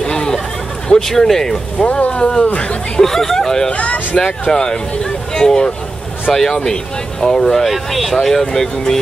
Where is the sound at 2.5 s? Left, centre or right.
Left.